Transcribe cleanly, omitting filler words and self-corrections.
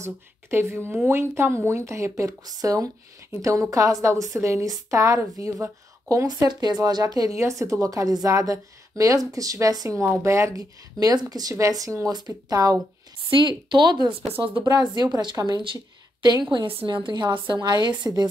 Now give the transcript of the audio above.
Que teve muita, muita repercussão. Então, no caso da Lucilene estar viva, com certeza ela já teria sido localizada, mesmo que estivesse em um albergue, mesmo que estivesse em um hospital. Se todas as pessoas do Brasil praticamente têm conhecimento em relação a esse